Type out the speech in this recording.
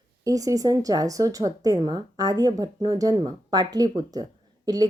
ઈસવીસન 476માં આર્યભટ્ટનો જન્મ પાટલીપુત્ર એટલે.